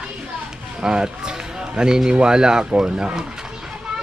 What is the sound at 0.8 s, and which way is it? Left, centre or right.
A man's voice, centre.